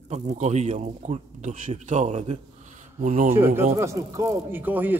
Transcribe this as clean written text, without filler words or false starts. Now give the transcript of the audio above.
Pak mu ka hija, mu kur do shqiptar aty, mu non mu Që, këtë rast nuk ka, i ka hije.